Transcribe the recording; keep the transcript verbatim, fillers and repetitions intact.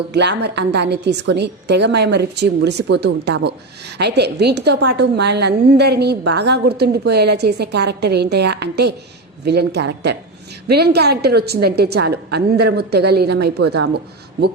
Glamour అందాన్ని తీసుకుని తెగ మైమరిచి మురిసిపోతూ ఉంటాము. అయితే వీటితో పాటు మనల్ని బాగా గుర్తుండిపోయేలా చేసే క్యారెక్టర్ ఏంటయ్యా అంటే villain character. Villain character వచ్చిందంటే చాలు, అందరము తెగ లీనమైపోతాము.